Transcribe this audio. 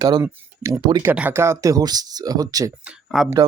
কারণ পরীক্ষা ঢাকাতে হচ্ছে, আপ ডাউন।